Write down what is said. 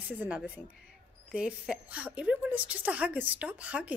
This is another thing. Wow, everyone is just a hugger. Stop hugging.